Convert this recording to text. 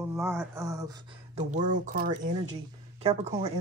Lot of the World card energy. Capricorn.